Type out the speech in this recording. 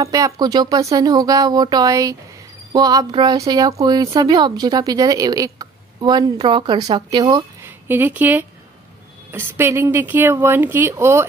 यहाँ पे आपको जो पसंद होगा वो टॉय वो आप ड्रॉ से या कोई सा भी ऑब्जेक्ट आप इधर एक 1 ड्रॉ कर सकते हो। ये देखिए स्पेलिंग देखिए 1 की ONE।